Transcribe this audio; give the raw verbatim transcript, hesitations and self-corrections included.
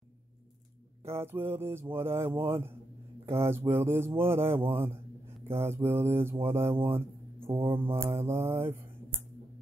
God's will is what I want. God's will is what I want. God's will is what I want for my life.